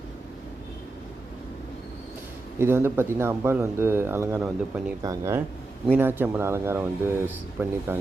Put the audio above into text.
இது வந்து பார்த்திங்கன்னா அம்பாள் வந்து அலங்காரம் வந்து பண்ணியிருக்காங்க. மீனாட்சி அம்மன் அலங்காரம் வந்து பண்ணியிருக்காங்க.